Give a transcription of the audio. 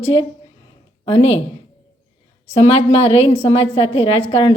છે અને સમાજમાં રહીને સમાજ સાથે રાજકારણ.